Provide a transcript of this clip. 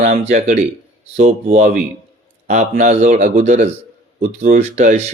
आमच्याकडे सोपवावी. आपणाजवळ अगोदरच उत्कृष्ट अशी.